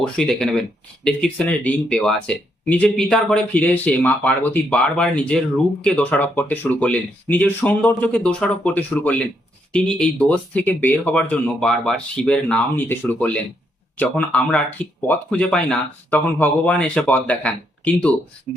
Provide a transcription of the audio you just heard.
অবশ্যই দেখে নেবেন, ডেসক্রিপশনে লিঙ্ক দেওয়া আছে। নিজের পিতার ঘরে ফিরে এসে মা পার্বতী বারবার নিজের রূপকে দোষারোপ করতে শুরু করলেন, নিজের সৌন্দর্যকে দোষারোপ করতে শুরু করলেন। তিনি এই দোষ থেকে বের হবার জন্য বারবার শিবের নাম নিতে শুরু করলেন। যখন আমরা ঠিক পথ খুঁজে পাই না, তখন ভগবান এসে পথ দেখান। কিন্তু